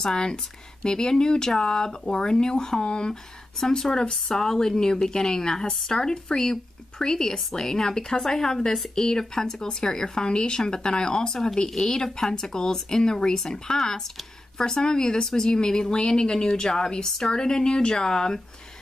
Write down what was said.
Maybe a new job or a new home, some sort of solid new beginning that has started for you previously. Now, because I have this Eight of Pentacles here at your foundation, but then I also have the Eight of Pentacles in the recent past, for some of you, this was you maybe landing a new job. You started a new job.